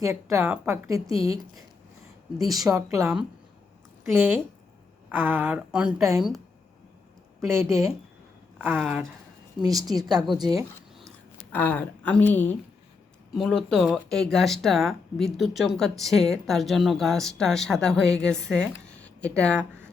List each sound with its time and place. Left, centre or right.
0.0 s a woman's voice: centre
1.1 s speech: left
2.6 s a woman's voice: centre
5.1 s a woman's voice: centre
7.4 s a woman's voice: centre
9.6 s speech: centre
10.2 s speech: centre
10.4 s a woman's voice: centre
11.5 s a woman's voice: centre